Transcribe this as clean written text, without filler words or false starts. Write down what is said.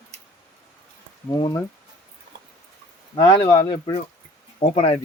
3, 4 valve എപ്പോഴും open ആയിരിക്കും.